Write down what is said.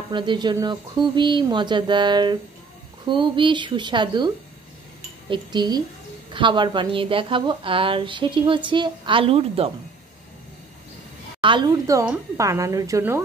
আপনাদের জন্য খুবই মজাদার, খুবই সুস্বাদু একটি খাবার বানিয়ে দেখাবো, আর সেটি হচ্ছে আলুর দম। আলুর দম বানানোর জন্য